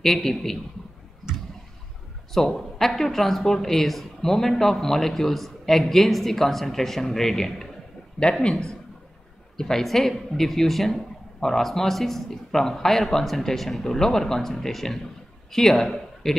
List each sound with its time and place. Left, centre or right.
0.0 s speech: centre
2.3 s speech: centre
8.2 s speech: centre